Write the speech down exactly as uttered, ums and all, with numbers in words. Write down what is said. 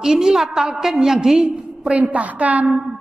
Inilah talqin yang diperintahkan.